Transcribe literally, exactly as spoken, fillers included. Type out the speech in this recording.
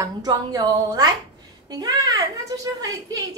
洋装哟。来，你看，它就是会可以。